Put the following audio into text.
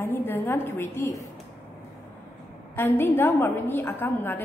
Dengan kreatif. Ending dan Marini akan mengada.